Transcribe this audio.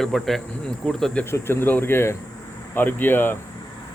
ಕೇಳ್ಪಟ್ಟೆ. ಕೂಟದ ಅಧ್ಯಕ್ಷರು ಚಂದ್ರ ಅವರಿಗೆ ಆರೋಗ್ಯ.